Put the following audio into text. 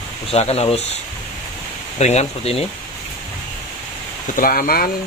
Usahakan harus ringan seperti ini. Setelah aman,